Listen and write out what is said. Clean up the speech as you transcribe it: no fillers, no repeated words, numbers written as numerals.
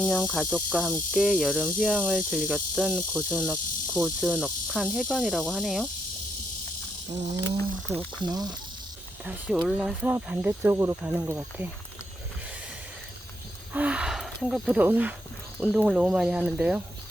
가족과 함께 여름 휴양을 즐겼던 고즈넉한 해변이라고 하네요. 그렇구나. 다시 올라서 반대쪽으로 가는 것 같아. 아, 생각보다 오늘 운동을 너무 많이 하는데요.